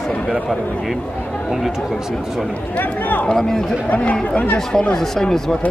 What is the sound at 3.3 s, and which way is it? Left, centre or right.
Speech, centre.